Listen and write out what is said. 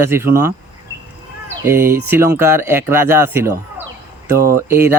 শুনো, এই শ্রীলঙ্কার এক রাজা ছিল। তো এই।